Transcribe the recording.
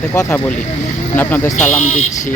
কথা বলি, মানে আপনাদের সালাম দিচ্ছি।